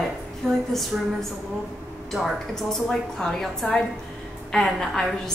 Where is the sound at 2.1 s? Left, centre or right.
Centre.